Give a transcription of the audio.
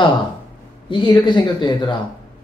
이게 이렇게 생겼대, 얘들아.